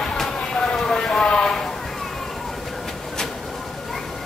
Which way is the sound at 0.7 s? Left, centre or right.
Centre.